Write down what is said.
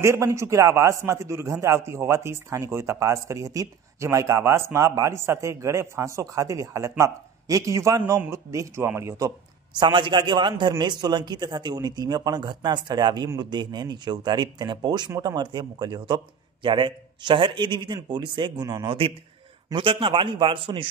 મંદિર બની ચૂકેલા આવાસમાંથી દુર્ગંધ આવતી હોવાથી સ્થાનિકોએ તપાસ કરી હતી, જેમાં એક આવાસમાં બાળી સાથે ગળે ફાંસો ખાધેલી હાલતમાં એક યુવાનનો મૃતદેહ જોવા મળ્યો હતો. સામાજિક આગેવાન ધર્મેશ સોલંકી તથા તેઓની ટીમે પણ ઘટના સ્થળે આવી મૃતદેહને નીચે ઉતારી તેને પોસ્ટમોર્ટમ અર્થે મોકલ્યો હતો. જ્યારે શહેર એ ડિવિઝન પોલીસે ગુનો નોંધી મૃતકના વાલી વારસોની